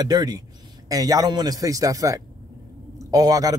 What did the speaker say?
Dirty. And y'all don't want to face that fact. Oh, I gotta